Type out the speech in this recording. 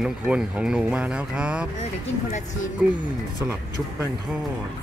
น้องคุณของหนูมาแล้วครับ เออเดี๋ยวกินคนละชิ้น กุ้งสลัดชุบแป้งทอด